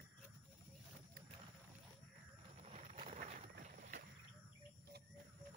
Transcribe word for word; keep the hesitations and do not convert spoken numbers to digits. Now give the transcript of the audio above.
(no speech)